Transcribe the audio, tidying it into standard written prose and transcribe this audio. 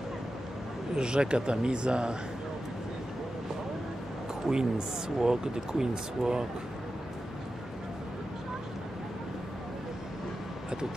Rzeka Tamiza, Queen's Walk, the Queen's Walk. A tutaj